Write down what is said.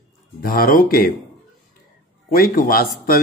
ધારો કે કોઈક વાસ્તવિક.